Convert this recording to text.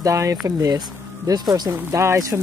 Dying from this. This person dies from